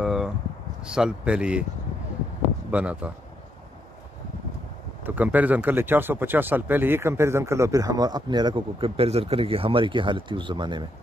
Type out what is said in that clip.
साल पहले ये बना था। तो कंपैरिजन कर ले, 450 साल पहले ये कंपैरिजन कर लो, फिर हम अपने इलाकों को कंपैरिजन करें कि हमारी क्या हालत थी उस ज़माने में।